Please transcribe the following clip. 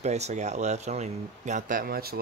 Space I got left. I don't even got that much.